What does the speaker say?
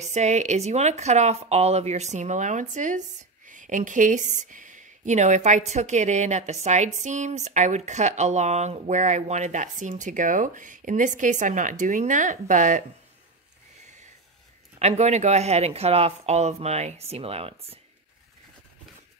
Say is you want to cut off all of your seam allowances in case, you know, if I took it in at the side seams, I would cut along where I wanted that seam to go. In this case, I'm not doing that, but I'm going to go ahead and cut off all of my seam allowance.